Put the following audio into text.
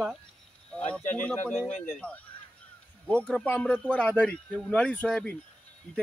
पूर्णपणे गोकृपामृतवर आधारित हे उन्हाळी सोयाबीन इथे.